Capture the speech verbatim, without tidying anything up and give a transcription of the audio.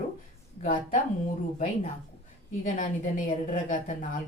ಘಾತ ಮೂರು ಬೈ ನಾಲ್ಕು. ಈಗ ನಾನು ಇದನ್ನು ಎರಡರ ಘಾತ ನಾಲ್ಕು.